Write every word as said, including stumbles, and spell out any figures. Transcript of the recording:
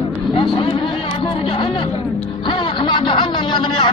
أصحاب يعقوب جهنم، كلك مع جهنم يا من.